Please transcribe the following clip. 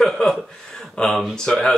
So it has